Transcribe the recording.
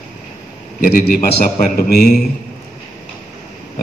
Jadi di masa pandemi.